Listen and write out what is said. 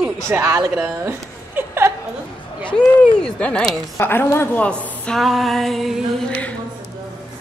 Shit, I look at them. Jeez, they're nice. I don't want to go outside.